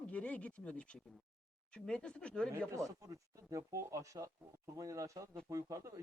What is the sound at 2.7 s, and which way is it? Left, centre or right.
Speech, right.